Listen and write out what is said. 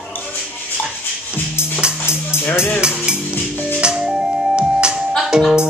There it is.